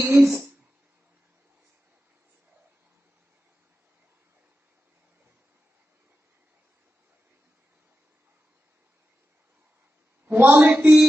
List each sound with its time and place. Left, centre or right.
0.0 s speech: right
10.2 s a woman's voice: right
10.7 s a sound: centre